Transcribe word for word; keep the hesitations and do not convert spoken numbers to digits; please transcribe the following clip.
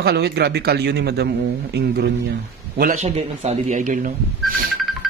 Kalugit, grabe kalyo ni Madam o, ingron niya. Wala siya gayud ng sali di ay girl, no?